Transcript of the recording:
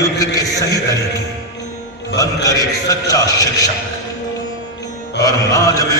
युद्ध के सही तरीके, बनकर एक सच्चा शिक्षक। और मां जब।